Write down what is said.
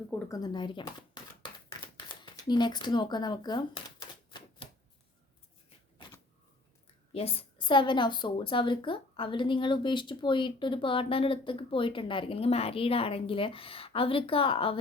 കൊടുക്കുന്നുണ്ടായിരിക്കാം. ഇനി നെക്സ്റ്റ് നോക്കാം നമുക്ക്. Yes, seven of swords. അവർ നിങ്ങൾ ഉപേക്ഷിച്ച് പോയിട്ടൊരു പാർട്ട്ണറിന്റെ അടുത്തേക്ക് പോയിട്ടുണ്ടായിരിക്കും. നിങ്ങൾ മാരീഡ് ആണെങ്കിൽ അവർക്ക്.